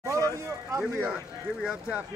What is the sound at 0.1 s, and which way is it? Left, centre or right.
Vehicle, right.